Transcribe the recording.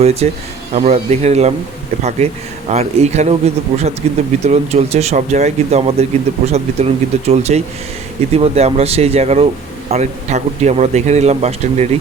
হয়েছে, আমরা দেখে নিলাম ফাঁকে। আর এইখানেও কিন্তু প্রসাদ কিন্তু বিতরণ চলছে, সব জায়গায় কিন্তু আমাদের কিন্তু প্রসাদ বিতরণ কিন্তু চলছেই। ইতিমধ্যে আমরা সেই জায়গারও আরেক ঠাকুরটি আমরা দেখে নিলাম বাস স্ট্যান্ডেরই।